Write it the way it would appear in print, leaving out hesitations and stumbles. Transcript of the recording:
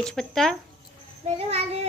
तेजपत्ता।